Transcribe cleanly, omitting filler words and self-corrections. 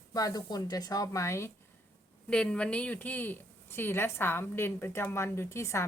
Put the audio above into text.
ว่าทุกคนจะชอบไหม เด่นวันนี้อยู่ที่ 4 และ 3 เด่นประจำวันอยู่ที่